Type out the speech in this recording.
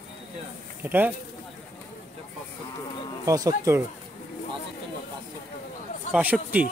এটা 75, 65।